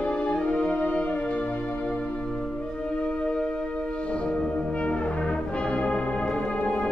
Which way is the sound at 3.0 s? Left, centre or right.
Centre.